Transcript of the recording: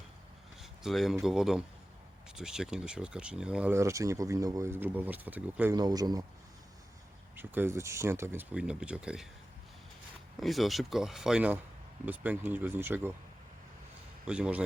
Zlejemy go wodą, czy coś cieknie do środka, czy nie. No ale raczej nie powinno, bo jest gruba warstwa tego kleju nałożona. Szybka jest dociśnięta, więc powinno być ok. No i co, szybka, fajna, bez pęknięć, bez niczego. Będzie można.